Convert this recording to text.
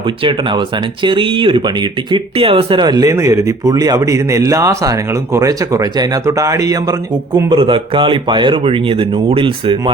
അബുച്ചേട്ടൻ അവസാനം ചെറിയൊരു പണി കിട്ടി. കിട്ടിയ അവസരം അല്ലേന്ന് കരുതി പുള്ളി അവിടെ ഇരുന്ന എല്ലാ സാധനങ്ങളും കുറേശ്ശെ കുറേശ്ശെ അതിനകത്തോട്ട് ആഡ് ചെയ്യാൻ പറഞ്ഞു. കുക്കുംബർ, തക്കാളി, പയറ് പുഴുങ്ങിയത്, നൂഡിൽസ്,